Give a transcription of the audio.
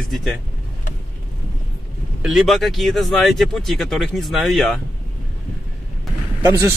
Ездите. Либо какие-то знаете пути, которых не знаю я. Там же.